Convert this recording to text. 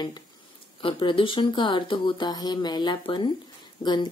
और प्रदूषण का अर्थ होता है मैलापन, गंदगी।